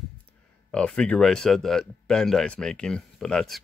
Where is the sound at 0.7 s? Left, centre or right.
Centre.